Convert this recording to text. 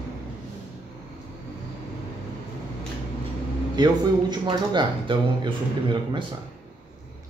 Eu fui o último a jogar, então eu sou o primeiro a começar.